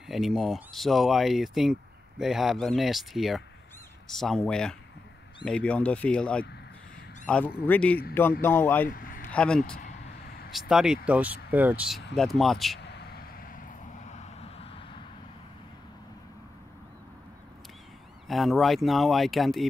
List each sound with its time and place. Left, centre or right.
0.0 s speech: centre
12.8 s vehicle: left
14.0 s vehicle: left
18.3 s speech: centre